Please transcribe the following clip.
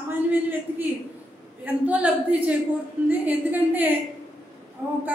సామాన్యమైన వ్యక్తికి ఎంతో లబ్ధి చేకూరుతుంది. ఎందుకంటే ఒక